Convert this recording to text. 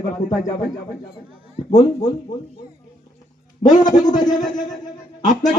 এবার কোথায় যাবেন? বলুন, বলুন, আপনি কোথায় যাবেন? আপনাকে।